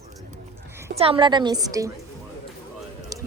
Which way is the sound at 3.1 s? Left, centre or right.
Centre.